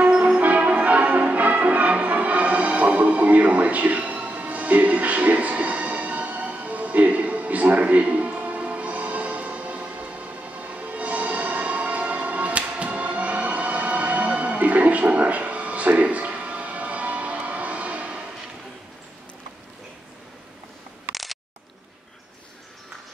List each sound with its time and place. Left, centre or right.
0.1 s change ringing: right
0.4 s change ringing: right
21.1 s a sound: centre